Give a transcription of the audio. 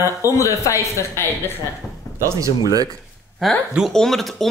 Onder de 50 eindigen. Dat is niet zo moeilijk. Huh? Doe onder